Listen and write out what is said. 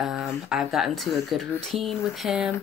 I've gotten to a good routine with him.